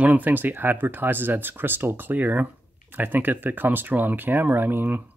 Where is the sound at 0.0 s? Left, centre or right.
Right.